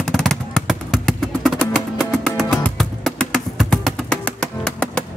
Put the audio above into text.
(no speech)